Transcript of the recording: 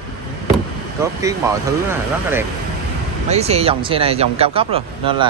Cốp kiếng mọi thứ rất là đẹp. Mấy xe dòng xe này dòng cao cấp rồi nên là.